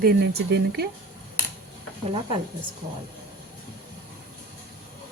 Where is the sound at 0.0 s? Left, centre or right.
Right.